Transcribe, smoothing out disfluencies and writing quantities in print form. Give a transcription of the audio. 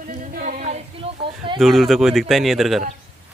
दूर दूर तक कोई दिखता ही नहीं इधर घर।